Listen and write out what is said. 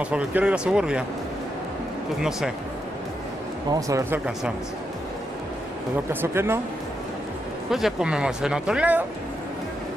Porque quiero ir a Suburbia. Entonces no sé. Vamos a ver si alcanzamos. En todo caso que no, pues ya comemos en otro lado.